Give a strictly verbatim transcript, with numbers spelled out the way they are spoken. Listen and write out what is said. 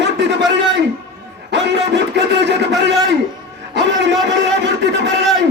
Vote দিতে পারি নাই, আমরা ভোট কেন্দ্রে যেতে পারি নাই, আমার মা বোনেরা ভোট দিতে পারে নাই।